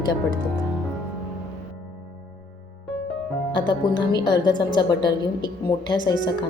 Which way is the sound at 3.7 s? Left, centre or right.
Centre.